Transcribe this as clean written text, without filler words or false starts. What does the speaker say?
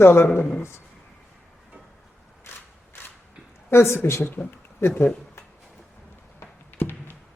Alabilir miyiz? El sıkışırken yeter.